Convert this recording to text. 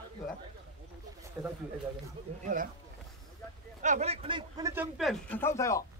呢個咧，隻手住，隻手呢個咧。啊！嗰啲樽俾人偷晒喎。